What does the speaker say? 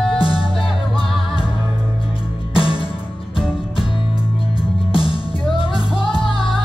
Strawberry wine. You're as warm.